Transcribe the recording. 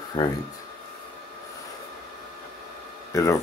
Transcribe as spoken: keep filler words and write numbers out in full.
Right. It